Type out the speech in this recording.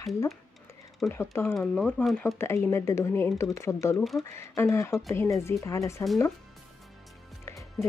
حله ونحطها على النار، وهنحط اي مادة دهنية انتوا بتفضلوها. أنا هحط هنا الزيت على سمنه. زي.